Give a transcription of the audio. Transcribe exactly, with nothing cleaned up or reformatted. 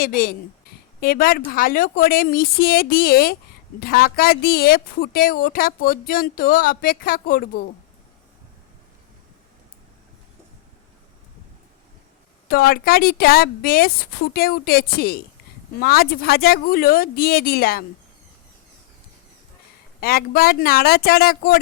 দেবেন। এবার ভালো করে মিশিয়ে দিয়ে ঢাকা দিয়ে ফুটে ওঠা পর্যন্ত অপেক্ষা করব। তরকারিটা বেশ ফুটে উঠেছে। মাছ ভাজাগুলো দিয়ে দিলাম। একবার নাড়াচাড়া করে।